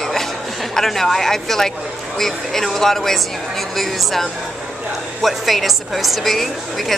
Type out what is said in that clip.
I don't know. I feel like in a lot of ways, you lose what fate is supposed to be, because.